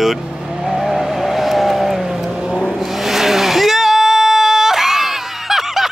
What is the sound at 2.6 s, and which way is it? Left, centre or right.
Vehicle, centre.